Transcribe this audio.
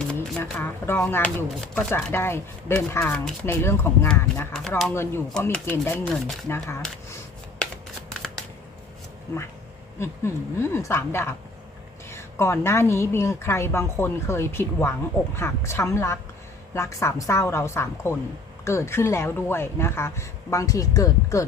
นี้นะคะ รองานอยู่ก็จะได้เดินทางในเรื่องของงานนะคะ รอเงินอยู่ก็มีเกณฑ์ได้เงินนะคะ มา สามดาบ ก่อนหน้านี้มีใครบางคนเคยผิดหวังอกหักช้ำรัก รักสามเศร้าเราสามคนเกิดขึ้นแล้วด้วยนะคะ บางทีเกิด